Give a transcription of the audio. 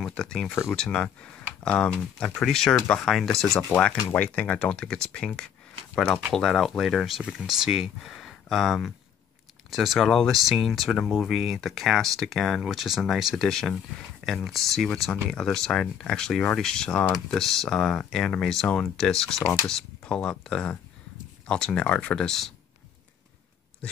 With the theme for Utena. I'm pretty sure behind this is a black and white thing. I don't think it's pink, but I'll pull that out later so we can see. So it's got all the scenes for the movie, the cast again, which is a nice addition. And let's see what's on the other side. Actually, you already saw this Anime Zone disc, so I'll just pull out the alternate art for this.